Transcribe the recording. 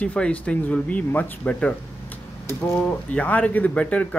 Things will be much better. இப்போது யாருக்கு இது பெட்டர்?